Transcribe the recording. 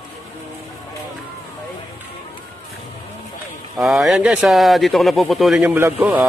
Ayan guys, dito ko na puputulin yung vlog ko.